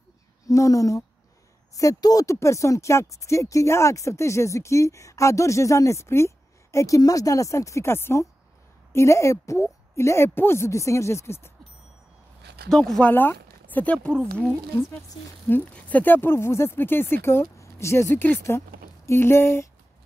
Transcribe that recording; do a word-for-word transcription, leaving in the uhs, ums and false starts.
Non, non, non. C'est toute personne qui a, qui, qui a accepté Jésus, qui adore Jésus en esprit et qui marche dans la sanctification. Il est époux, il est épouse du Seigneur Jésus-Christ. Donc voilà, c'était pour vous, Merci. C'était pour vous expliquer ici que Jésus-Christ, hein, il est.